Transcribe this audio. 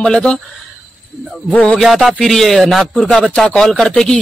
बोले तो वो हो गया था। फिर ये नागपुर का बच्चा कॉल करते कि।